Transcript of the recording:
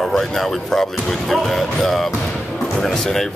Right now, we probably wouldn't do that. We're going to send